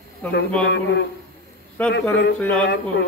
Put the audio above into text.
संत महापुरुष सब तरफ से आपको।